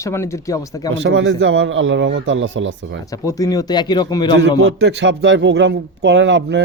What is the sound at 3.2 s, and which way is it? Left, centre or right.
Speech, centre.